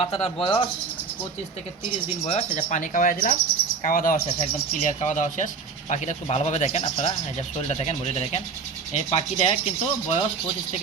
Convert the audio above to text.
বাচ্চাটার বয়স 25 থেকে 30 দিন বয়স। এই যে পানি খাওয়াই দিলাম, খাওয়া দাওয়া শেষ, একদম ক্লিয়ার খাওয়া দাওয়া শেষ। পাখিটা একটু ভালোভাবে দেখেন আপনারা, এই যে শরীরটা দেখেন, বডিটা দেখেন। এই পাখিটা কিন্তু বয়স 25 থেকে